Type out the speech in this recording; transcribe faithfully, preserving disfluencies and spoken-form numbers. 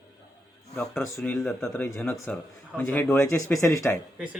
Doctor Sunil Dattatray झनक sir, म्हणजे हे डोळ्याचे स्पेशलिस्ट आहेत. स्पेशल.